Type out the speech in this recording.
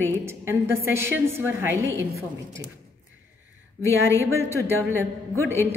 Great and the sessions were highly informative. We are able to develop good